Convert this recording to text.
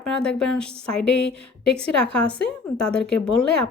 আপনারা দেখবেন সাইডেই ট্যাক্সি রাখা আছে, তাদেরকে বললে।